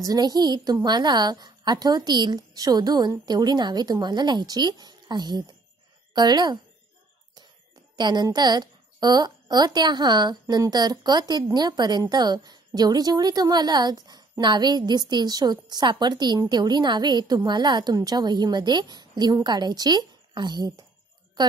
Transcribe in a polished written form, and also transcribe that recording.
अजूनही तुम्हाला आठवतील शोधून तेवढी नावे तुम्हाला लिहायची आहेत. कळलं? त्यानंतर अ अ त्या हा नंतर क ते ज्ञ पर्यंत जेवढी जेवढी तुम्हाला नावे दिसतील, सापडतील तेवढी नावे तुम्हाला तुमच्या वहीमध्ये लिहून काढायची आहेत.